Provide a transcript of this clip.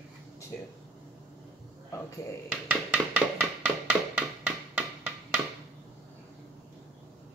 2. Okay.